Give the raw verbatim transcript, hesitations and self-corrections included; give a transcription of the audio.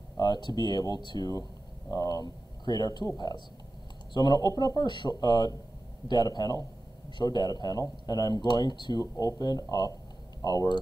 uh, to be able to um, create our toolpaths. So I'm gonna open up our uh, data panel, show data panel, and I'm going to open up our